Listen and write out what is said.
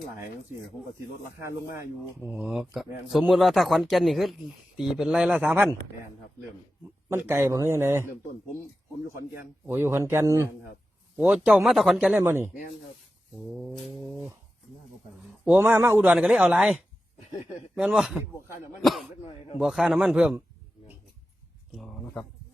หลายจังซี่ผมก็สิลดราคาลงมาอยู่ อ๋อก็ แม่นครับ สมมุติว่าถ้าขอนแก่นนี่คือตีเป็นไร่ละ3,000 แม่นครับเริ่ม มันไกลบ่เฮ้ยยังไง เริ่มต้นผมอยู่ขอนแก่น โอ้อยู่ขอนแก่น แม่นครับ โอ้เจ้ามาจากขอนแก่นเลยบ่นี่ แม่นครับ โอ้โอ้มาอุดรก็เลยเอาหลายแม่นบ่ มีบวกค่าน้ำมันเพิ่มสักหน่อยครับ บวกค่าน้ำมันเพิ่ม แม่นครับ อ๋อนะครับ